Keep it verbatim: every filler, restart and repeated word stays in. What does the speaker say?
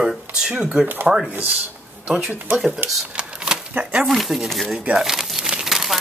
Two good parties. Don't you look at this? Got everything in here. They've got.